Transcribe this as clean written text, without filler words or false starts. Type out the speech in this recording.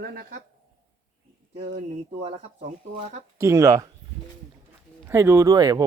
แล้วนะครับ เจอหนึ่งตัวแล้วครับสองตัวครับ จริงเหรอ ให้ดูด้วยผม